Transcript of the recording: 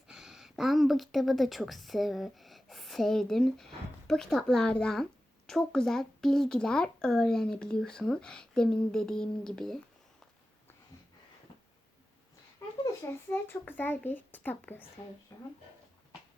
Ben bu kitabı da çok sevdim. Bu kitaplardan çok güzel bilgiler öğrenebiliyorsunuz. Demin dediğim gibi. Arkadaşlar, size çok güzel bir kitap göstereceğim.